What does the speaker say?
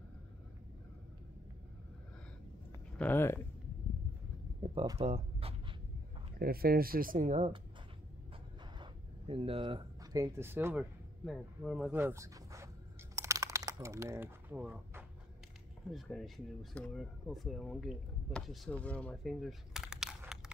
Alright. Hey, Papa. Gonna finish this thing up and paint the silver. Man, where are my gloves? Oh man, oh well. I'm just gonna shoot it with silver. Hopefully I won't get a bunch of silver on my fingers.